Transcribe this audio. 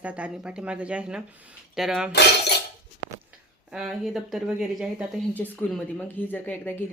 आणि पाठीमागं जे आहे ना, तर हे दप्तर वगैरे जे आहेत आता ह्यांच्या स्कूलमध्ये. मग ही जर का एकदा गेली.